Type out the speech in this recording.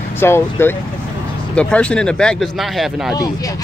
So the person in the back does not have an ID.